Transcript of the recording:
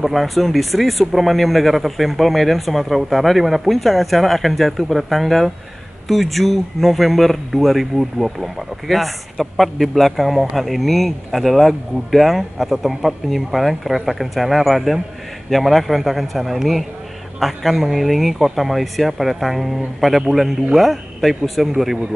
Berlangsung di Sri Subramaniam Negara Temple, Medan, Sumatera Utara, di mana puncak acara akan jatuh pada tanggal 7 November 2024. Oke guys, nah, tepat di belakang Mohan ini adalah gudang atau tempat penyimpanan kereta kencana Radam, yang mana kereta kencana ini akan mengelilingi kota Malaysia pada bulan 2 Thaipusam 2024.